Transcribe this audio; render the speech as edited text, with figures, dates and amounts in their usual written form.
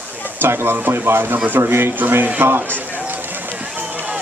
Tackle on the play by number 38, Jermaine Cox.